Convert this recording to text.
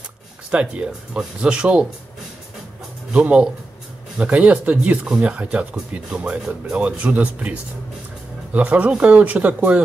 Кстати, вот зашел, думал, наконец-то диск у меня хотят купить, думаю, этот, бля, вот Judas Priest. Захожу, короче, такой.